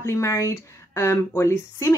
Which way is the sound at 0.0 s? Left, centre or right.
Left.